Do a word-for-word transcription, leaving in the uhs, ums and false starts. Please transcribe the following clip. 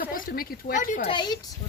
Supposed to make it wet How do you tie first. it?